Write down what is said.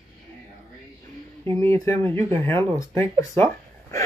You mean tell me you can handle a stinky sock?